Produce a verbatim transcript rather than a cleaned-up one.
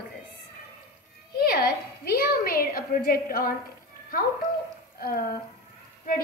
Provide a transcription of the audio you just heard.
Here we have made a project on how to uh, produce.